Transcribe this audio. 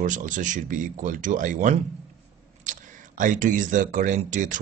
Source also should be equal to I1. I2 is the current through.